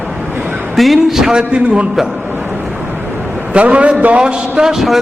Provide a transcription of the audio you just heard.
3 3.5 ঘন্টা, তার মানে 10টা।